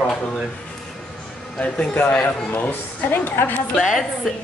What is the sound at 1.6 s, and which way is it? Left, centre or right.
A woman's voice, left.